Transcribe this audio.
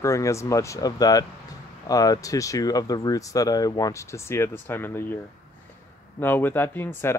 Growing as much of that tissue of the roots that I want to see at this time in the year. Now, with that being said,